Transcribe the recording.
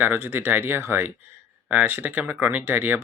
কারো যদি ডায়রিয়া হয়, সেটাকে আমরা ক্রনিক ডায়রিয়া।